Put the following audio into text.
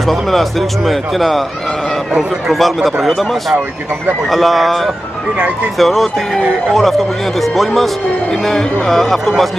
Προσπαθούμε να στηρίξουμε και να προβάλλουμε τα προϊόντα μας, αλλά θεωρώ ότι όλο αυτό που γίνεται στην πόλη μας είναι αυτό που μας.